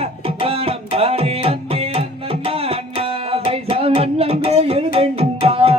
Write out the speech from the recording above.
தானம் தானே நன்னே நன்னா. அசை சமன்னங்கோயில் வெண்பா.